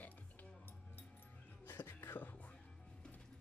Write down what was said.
Let it go.